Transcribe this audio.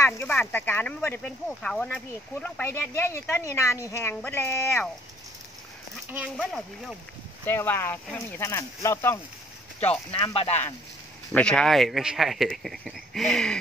านอยู่บ้านตะการนั้นมันบ่ได้เป็นภูเขานะพี่ขุดลงไปแดดเดียวอยู่ตอนนี้นานี่แห้งเบิดแล้ว แห้งเบิดแล้วพี่โยม แต่ว่าทั้งนี้ทั้งนั้นเราต้องเจาะน้ำบาดาล ไม่ใช่ ไม่ใช่